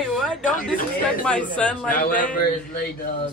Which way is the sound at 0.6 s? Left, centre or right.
Left.